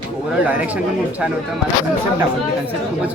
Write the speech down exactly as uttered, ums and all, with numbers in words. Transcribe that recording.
Overall direction पण खूप छान होतं. मला कन्सेप्ट आवडली, कन्सेप्ट खूपच.